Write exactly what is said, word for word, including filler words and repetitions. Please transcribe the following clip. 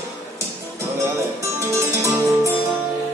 Dale, dale.